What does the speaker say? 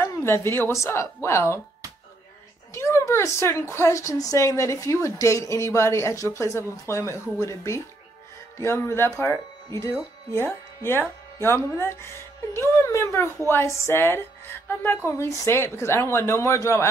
I remember that video. What's up? Well, do you remember a certain question saying that if you would date anybody at your place of employment, who would it be? Do y'all remember that part? You do? Yeah? Yeah? Y'all remember that? And do you remember who I said? I'm not going to re-say it because I don't want no more drama.